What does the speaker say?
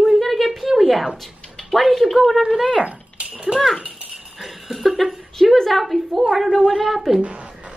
We gotta get Peewee out. Why do you keep going under there? Come on. She was out before. I don't know what happened.